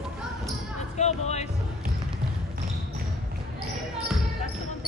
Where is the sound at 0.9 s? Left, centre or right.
Left.